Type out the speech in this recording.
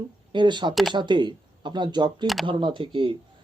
এর সাথে সাথে আপনার যকৃৎ ধারণা থেকে।